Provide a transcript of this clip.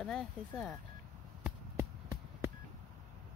On earth is that?